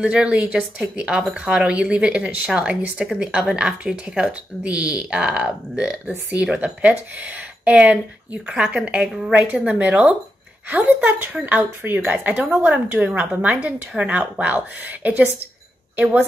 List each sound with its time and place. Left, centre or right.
0.0 s a woman's voice: centre